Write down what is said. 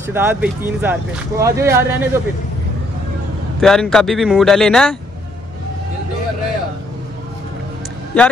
शहजाद भाई 3000 रुपये। तो आ जाओ यार, रहने दो फिर। तो यार इनका अभी भी मूड है, लेना है यार।